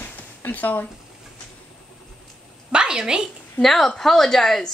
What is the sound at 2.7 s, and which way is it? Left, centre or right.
Speech, centre.